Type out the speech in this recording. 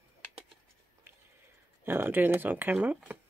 Now that I'm doing this on camera.